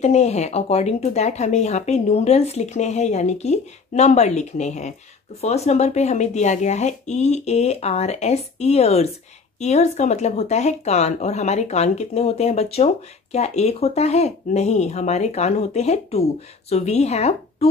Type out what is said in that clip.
कितने हैं, according to that हमें यहाँ पे न्यूमरल्स लिखने हैं, यानी कि नंबर लिखने हैं। तो फर्स्ट नंबर पे हमें दिया गया है EARS, ears. Ears का मतलब होता है कान, और हमारे कान कितने होते हैं बच्चों? क्या एक होता है? नहीं, हमारे कान होते हैं 2। So we have 2।